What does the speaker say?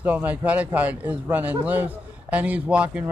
Stole my credit card is running loose, and he's walking.